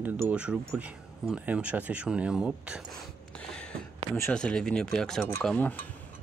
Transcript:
De două șuruburi, un M6 și un M8. M6 le vine pe axa cu camă.